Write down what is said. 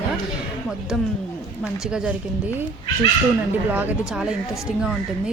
మొత్తం మంచిగా జరిగింది. చూస్తూ ఉండండి, బ్లాగ్ అయితే చాలా ఇంట్రెస్టింగ్గా ఉంటుంది.